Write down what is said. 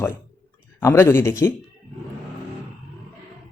হয়। আমরা যদি দেখি।